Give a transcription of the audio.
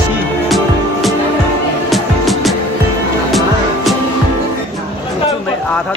Chu mei आधा।